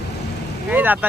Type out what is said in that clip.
काय आता.